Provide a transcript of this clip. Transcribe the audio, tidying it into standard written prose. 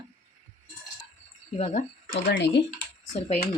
ಇವಾಗ ಒಗ್ಗರಣೆಗೆ ಸ್ವಲ್ಪ ಎಣ್ಣೆ.